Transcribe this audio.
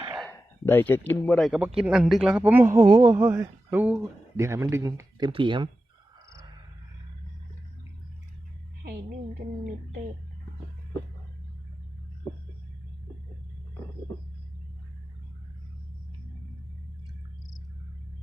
ได้ก็กินบ่ได้ก็บ่กินอันดึงแล้วครับผมโอ้โห โอ้โหเดี๋ยวให้มันดึงเต็มที่ครับ ให้ดึงจนมิดเลย